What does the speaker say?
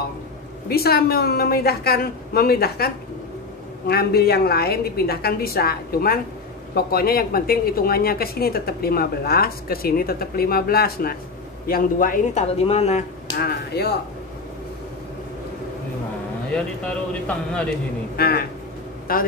Bisa memindahkan, ngambil yang lain dipindahkan bisa. Cuman pokoknya yang penting hitungannya ke sini tetap 15, ke sini tetap 15. Nah, yang dua ini taruh di mana? Nah, yuk. Nah, ya ditaruh di tengah di sini. Nah, taruh.